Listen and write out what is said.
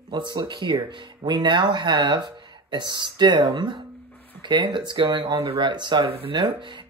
Let's look here. We now have a stem, okay, that's going on the right side of the note.